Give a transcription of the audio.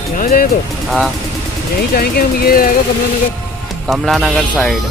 यहाँ जाए तो? हाँ। यहीं जाएंगे हम, ये आएगा कमला नगर। कमला नगर साइड।